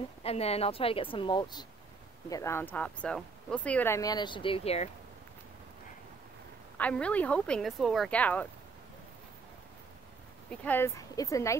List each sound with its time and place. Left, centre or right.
0.2 s speech: left
6.8 s speech: centre
10.5 s speech: centre